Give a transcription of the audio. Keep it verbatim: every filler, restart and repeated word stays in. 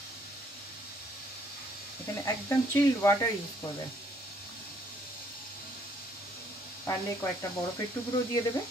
এখানে একদম child water use করবে, পারলে কয়েকটা বরফের টুকরো দিয়ে দেবে।